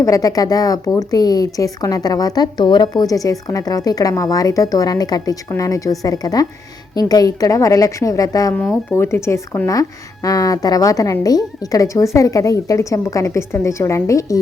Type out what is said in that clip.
వ్రత కథ పూర్తి చేసుకున్న తర్వాత తోర పూజ చేసుకున్న తర్వాత ఇక్కడ మా వారితో తోరాన్ని కట్టించుకున్నాను, చూసారు కదా. ఇంకా ఇక్కడ వరలక్ష్మి వ్రతము పూర్తి చేసుకున్న తర్వాతనండి ఇక్కడ చూసారు కదా, ఇత్తడి చెంబు కనిపిస్తుంది చూడండి. ఈ